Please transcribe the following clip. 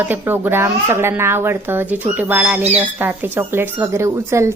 ते प्रोग्राम सगळ्यांना आवडतं. जे छोटे बाळ आलेले असतात ते चॉकलेट्स वगैरे उचल.